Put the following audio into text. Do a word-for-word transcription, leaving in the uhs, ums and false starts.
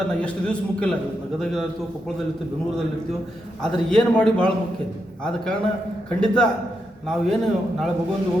ನಾವು ಎಷ್ಟು ದಿವಸ ಮುಖ್ಯ ಇಲ್ಲ. ಇವತ್ತು ಗದಗ ಇರ್ತೀವೋ, ಕೊಪ್ಪಳದಲ್ಲಿರ್ತೀವಿ, ಬೆಂಗಳೂರಲ್ಲಿರ್ತೀವೋ, ಆದರೆ ಏನು ಮಾಡಿ ಭಾಳ ಮುಖ್ಯ. ಆದ ಕಾರಣ ಖಂಡಿತ ನಾವೇನು ನಾಳೆ ಭಗವಂತ.